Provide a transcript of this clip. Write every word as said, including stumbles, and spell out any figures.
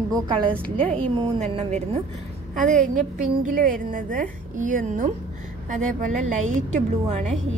കളേഴ്സിൽ ഈ മൂന്നെണ്ണം വരുന്നു. അത് കഴിഞ്ഞ് പിങ്കിൽ വരുന്നത് ഈ ഒന്നും അതേപോലെ ലൈറ്റ് ബ്ലൂ ആണ്.